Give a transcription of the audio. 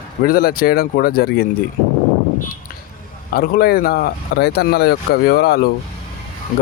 విడుదల చేయడం కూడా జరిగింది. అర్హులైన రైతన్నల యొక్క వివరాలు.